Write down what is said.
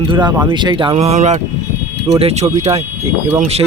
বন্ধুরা, আমি সেই ডায়মন্ড হারবার রোডের ছবিটা এবং সেই।